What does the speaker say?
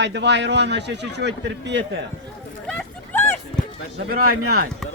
Давай, Рома, ще чуть-чуть терпіти. Забирай м'яч.